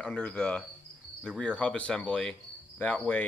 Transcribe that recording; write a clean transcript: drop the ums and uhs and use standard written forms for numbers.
Under the rear hub assembly. That way.